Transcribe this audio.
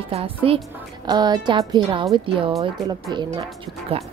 Dikasih cabai rawit ya, itu lebih enak juga.